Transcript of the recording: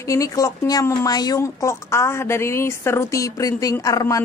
Ini clocknya memayung, clock A, dan ini Seruti Printing Arman.